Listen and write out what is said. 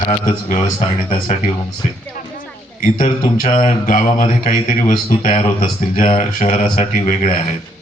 घरातच व्यवस्था आणि त्यासाठी होमस्टे. इतर तुमच्या गावामध्ये काहीतरी वस्तू तयार होत असतील ज्या शहरासाठी वेगळ्या आहेत.